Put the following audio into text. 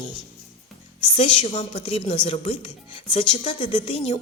Все, що вам потрібно зробити, це читати дитині.